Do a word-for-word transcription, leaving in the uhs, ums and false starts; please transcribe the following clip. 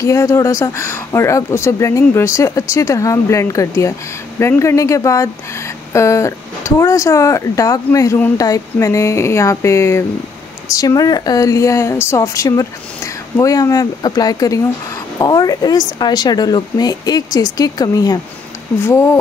किया है थोड़ा सा और अब उसे ब्लेंडिंग ब्रश से अच्छी तरह ब्लेंड कर दिया है। ब्लेंड करने के बाद थोड़ा सा dark maroon type मैंने यहाँ पे शिमर लिया है, सॉफ्ट शिमर, वो यहाँ मैं अप्लाई कर रही हूँ। और इस eye shadow look में एक चीज़ की कमी है, वो।